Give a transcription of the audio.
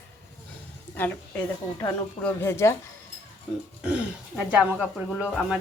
আর এই দেখো উঠানো পুরো ভেজা। আর জামা কাপড়গুলো আমার।